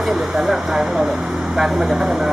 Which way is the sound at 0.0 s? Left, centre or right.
Centre.